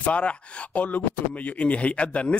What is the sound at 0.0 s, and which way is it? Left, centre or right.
Speech, left.